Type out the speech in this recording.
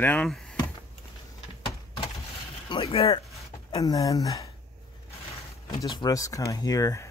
Down like there, and then it just rests kind of here.